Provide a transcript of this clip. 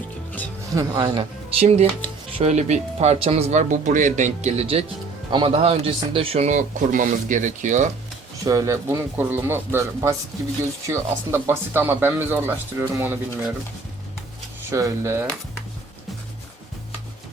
Aynen. Şimdi şöyle bir parçamız var. Bu buraya denk gelecek. Ama daha öncesinde şunu kurmamız gerekiyor. Şöyle bunun kurulumu böyle basit gibi gözüküyor. Aslında basit ama ben mi zorlaştırıyorum onu bilmiyorum. Şöyle.